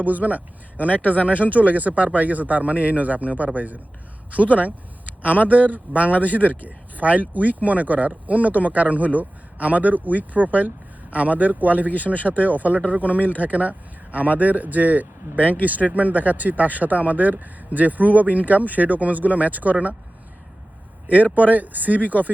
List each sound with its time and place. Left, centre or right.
0.0 s speech: right
0.9 s speech: left
1.3 s speech: right
11.9 s speech: left
12.4 s speech: right
15.4 s speech: left
15.6 s speech: right
21.3 s speech: right